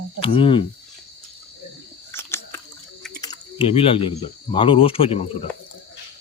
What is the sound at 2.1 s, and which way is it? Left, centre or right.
Chewing, centre.